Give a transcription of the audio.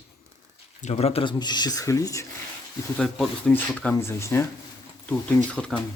Dobra, teraz musisz się schylić i tutaj z tymi schodkami zejść, nie? Tu, tymi schodkami.